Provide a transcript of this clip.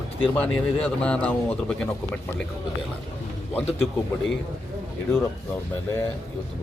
ತೀರ್ಮಾನ ಏನಿದೆ ಅದನ್ನು ನಾವು ಅದ್ರ ಬಗ್ಗೆ ನಾವು ಕಮೆಂಟ್ ಮಾಡಲಿಕ್ಕೆ ಹೋಗೋದೇ ಇಲ್ಲ. ಒಂದು ತಿಳ್ಕೊಂಬಿಡಿ, ಯಡಿಯೂರಪ್ಪನವ್ರ ಮೇಲೆ ಇವತ್ತು.